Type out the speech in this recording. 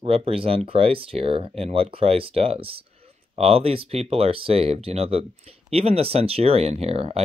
represent Christ here in what Christ does. All these people are saved. You know, even the centurion here.